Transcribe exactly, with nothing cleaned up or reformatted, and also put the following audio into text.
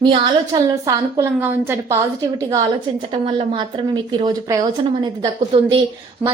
మీ ఆలోచనలు సానుకూలంగా ఉంచండి. పాజిటివిటీగా ఆలోచించటం వల్ల మాత్రమే మీకు ఈ రోజు ప్రయోజనం అనేది దక్కుతుంది.